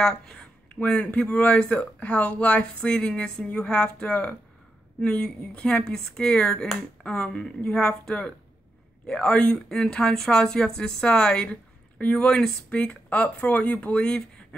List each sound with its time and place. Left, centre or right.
0.0 s speech: centre